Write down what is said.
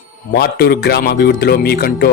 మార్టూరు గ్రామ అభివృద్ధిలో మీకంటూ